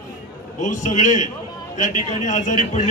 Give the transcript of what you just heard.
भाऊ सगळे त्या ठिकाणी आजारी पडले.